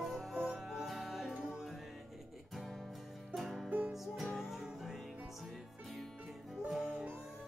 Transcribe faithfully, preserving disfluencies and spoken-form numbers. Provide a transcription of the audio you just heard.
Fly away. Spread your wings if you can hear.